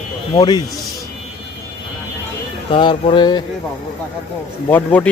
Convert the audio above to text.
মরিচ, তারপরে বটবটি।